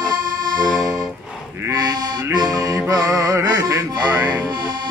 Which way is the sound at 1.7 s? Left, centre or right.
Right.